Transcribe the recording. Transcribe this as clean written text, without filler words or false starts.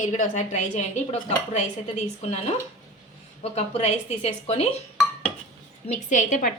మీరు కూడా ఒకసారి ట్రై చేయండి. ఇప్పుడు ఒక కప్పు రైస్ అయితే తీసుకున్నాను. ఒక కప్పు రైస్ తీసేసుకొని మిక్సీ అయితే.